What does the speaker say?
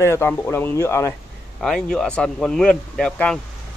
Đây là toàn bộ là bằng nhựa này. Đấy, nhựa sần còn nguyên, đẹp căng.